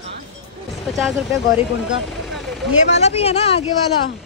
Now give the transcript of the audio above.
50 रुपये गौरी कुंड का। ये वाला भी है ना आगे वाला।